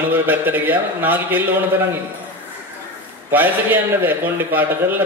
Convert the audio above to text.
නුවර පැත්තට ගියාම නාකි කෙල්ල ඕන තරම් ඉන්නවා. වයස කියන්න බෑ, කොණ්ඩේ පාට කරලා.